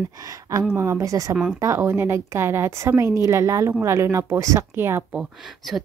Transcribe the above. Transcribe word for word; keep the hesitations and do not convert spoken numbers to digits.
Ang mga masasamang tao na nagkalat sa Maynila, lalong-lalo na po sa Quiapo. So,